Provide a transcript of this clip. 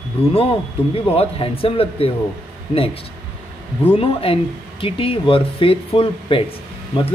Bruno तुम भी बहुत हैंडसम लगते हो। Next, Bruno and Kitty were faithful pets. मतलब।